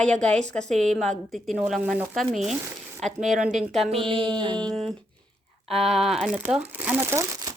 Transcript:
Kaya guys, kasi magtitinulang manok kami. At meron din kaming ano to? Ano to?